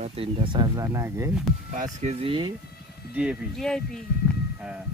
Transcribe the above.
3টা 4 জানা আগে 5 কেজি ডিএপি। হ্যাঁ।